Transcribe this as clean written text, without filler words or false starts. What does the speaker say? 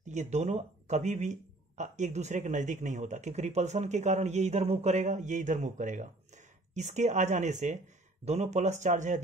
ये दोनों कभी भी एक दूसरे के नज़दीक नहीं होता, क्योंकि रिपल्सन के कारण ये इधर मूव करेगा, ये इधर मूव करेगा। इसके आ जाने से दोनों प्लस चार्ज है।